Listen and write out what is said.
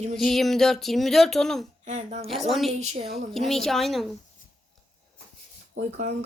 24 24 oğlum. He tamam. Her zaman 12 değişiyor oğlum. 22 aynen. Oy kanka.